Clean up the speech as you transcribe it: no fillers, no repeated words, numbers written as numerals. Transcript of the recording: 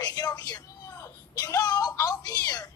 Get over here. You know, over here.